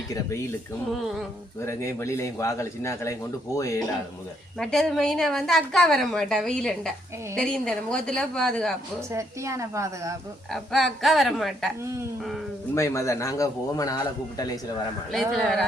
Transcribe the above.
அடிக்கிற வெயிலுக்கும் வேற எங்கேயும் வெளியிலையும் ஆக்களை சின்னாக்களையும் கொண்டு போய் இயலாது முதல். மற்றது மெயினா வந்து அக்கா வர மாட்டா வெயிலண்டா, தெரியும் தானே, முகத்துல பாதுகாப்பு. சரியான பாதுகாப்பு. அப்ப அக்கா வர மாட்டா. உண்மை மத நாங்க போம நாளை கூப்பிட்டாலே சில வர மாட்டோம். லேசில வர.